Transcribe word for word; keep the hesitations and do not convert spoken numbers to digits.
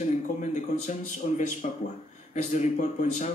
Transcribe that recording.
And comment the concerns on West Papua. As the report points out,